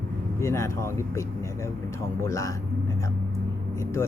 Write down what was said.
พิจารณาทองที่ปิดเนี่ยก็เป็นทองโบราณนะครับ เห็นตัว